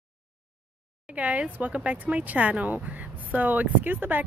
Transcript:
Hi guys, welcome back to my channel. So excuse the background.